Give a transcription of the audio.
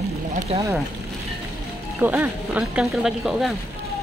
Nak makan lah. Kok ah, makan kena bagi kat orang.